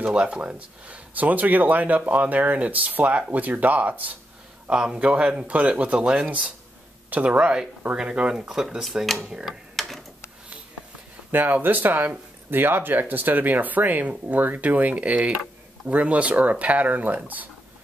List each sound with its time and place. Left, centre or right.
0.0 s speech: centre
4.6 s speech: centre
9.8 s tick-tock: centre
11.3 s speech: right